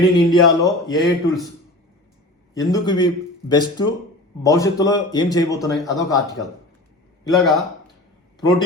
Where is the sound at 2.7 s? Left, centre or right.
Centre.